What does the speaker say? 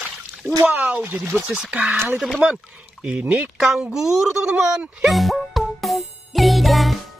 Wow, jadi bersih sekali teman-teman. Ini kanguru teman-teman. Tidak.